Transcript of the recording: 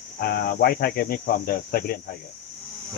White tiger mix from the Siberian tiger.